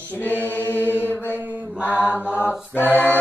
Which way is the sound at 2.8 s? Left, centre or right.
Left.